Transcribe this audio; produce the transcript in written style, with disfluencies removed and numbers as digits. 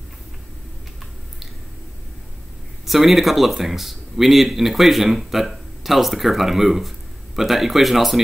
So we need a couple of things. We need an equation that tells the curve how to move, but that equation also needs